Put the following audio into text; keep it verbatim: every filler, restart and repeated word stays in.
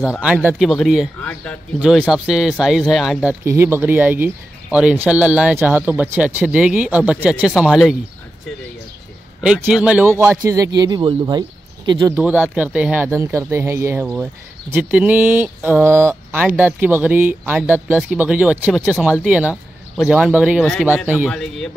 आठ दांत की बकरी है। आठ दांत की। जो हिसाब से साइज़ है, आठ दांत की ही बकरी आएगी और इंशाअल्लाह अल्लाह ने चाहा तो बच्चे अच्छे देगी और बच्चे अच्छे संभालेगी। अच्छे देगी, अच्छे। एक चीज़ मैं लोगों को आज चीज़ एक ये भी बोल दूँ भाई कि जो दो दांत करते हैं, अदन करते हैं, ये है वो है, जितनी आठ दांत की बकरी, आठ दांत प्लस की बकरी जो अच्छे बच्चे संभालती है ना, वो जवान बकरी के बस की बात नहीं है।